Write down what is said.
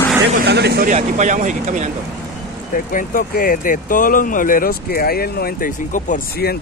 Sigue contando la historia, aquí para allá vamos a seguir caminando. Te cuento que de todos los muebleros que hay, el 95%